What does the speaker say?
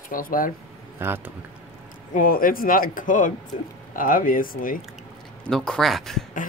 Smells bad. The hot dog. Well, it's not cooked, obviously. No crap.